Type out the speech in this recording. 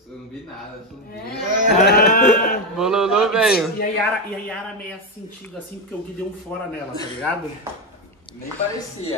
Eu não vi nada, não vi. Bololô, velho. E a Yara meio sentida assim, porque o Gui deu um fora nela, tá ligado? Nem parecia.